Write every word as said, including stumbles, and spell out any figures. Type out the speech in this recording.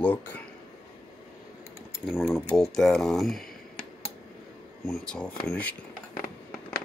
Look. Then we're gonna bolt that on when it's all finished.